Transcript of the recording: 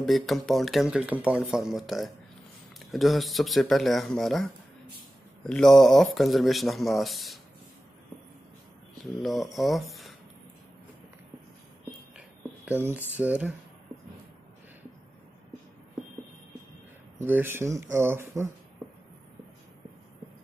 एक compound, chemical compound form होता है। जो सबसे पहले है हमारा law of conservation of mass, law of conservation of।